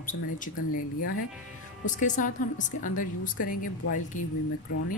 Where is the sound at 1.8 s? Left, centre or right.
Left.